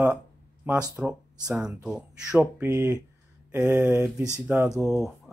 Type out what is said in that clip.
Mastro Santo. Scioppi è visitato.